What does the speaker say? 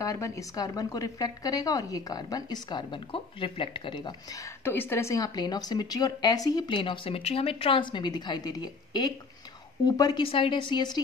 Carbon इस carbon को reflect करेगा और ये कार्बन इस कार्बन को रिफ्लेक्ट करेगा। तो इस तरह से यहाँ plane of symmetry, और ऐसी ही plane of symmetry हमें ट्रांस में भी दिखाई दे रही है। एक ऊपर की साइड है CH3,